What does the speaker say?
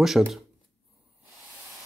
Бошад.